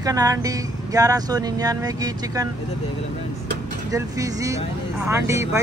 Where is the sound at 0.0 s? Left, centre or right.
Centre.